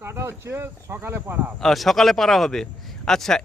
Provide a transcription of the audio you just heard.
কাটা হচ্ছে, সকালে পাড়া। সকালে পারা হবে। আচ্ছা।